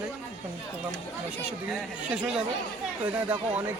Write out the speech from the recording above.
এখন প্রোগ্রাম শেষের দিকে শেষ হয়ে যাবে। তো এখানে দেখো অনেক।